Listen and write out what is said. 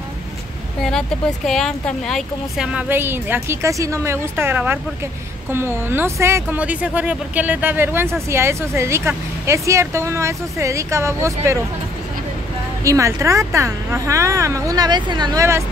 Espérate, pues que ya también, ay, cómo se llama, ve, y aquí casi no me gusta grabar porque como, no sé, como dice Jorge, ¿por qué les da vergüenza si a eso se dedica? Es cierto, uno a eso se dedica, va vos, pero... Y maltratan, ajá. Una vez en la nueva.